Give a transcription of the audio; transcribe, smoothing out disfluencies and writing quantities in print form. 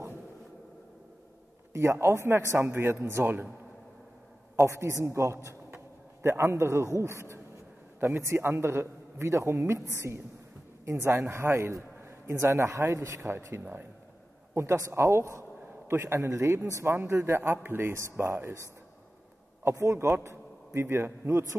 Die ja aufmerksam werden sollen auf diesen Gott, der andere ruft, damit sie andere wiederum mitziehen in sein Heil, in seine Heiligkeit hinein. Und das auch durch einen Lebenswandel, der ablesbar ist. Obwohl Gott, wie wir nur zu